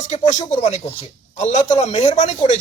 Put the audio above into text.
আজকে পশু কোরবানি করছি। আল্লাহ তাআলা মেহেরবানি করে।